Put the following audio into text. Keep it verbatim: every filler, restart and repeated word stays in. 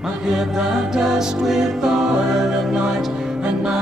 My head thou dost with oil anoint, and my